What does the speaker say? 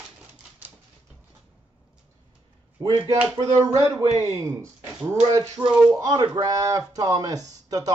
We've got for the Red Wings, retro autograph, Thomas Tatar.